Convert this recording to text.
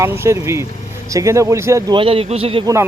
মানুষের ভিড়। সেখানে বলছে 2021-এ যে কোনো।